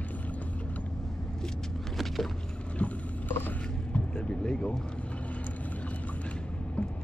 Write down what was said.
That'd be legal.